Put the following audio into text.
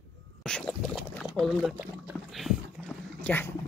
Oğlum dur. Gel.